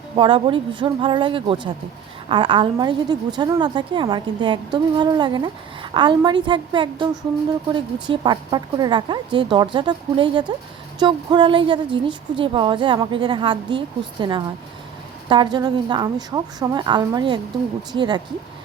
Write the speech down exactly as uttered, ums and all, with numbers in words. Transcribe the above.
বরাবরই ভীষণ ভালো লাগে গোছাতে। আর আলমারি যদি গুছানো না থাকে আমার কিন্তু একদমই ভালো লাগে না। আলমারি থাকবে একদম সুন্দর করে গুছিয়ে পাট পাট করে রাখা, যে দরজাটা খুলেই যাতে চোখ ঘোরালেই যাতে জিনিস খুঁজে পাওয়া যায়, আমাকে যেন হাত দিয়ে খুঁজতে না হয়, তার জন্য কিন্তু আমি সব সময় আলমারি একদম গুছিয়ে রাখি।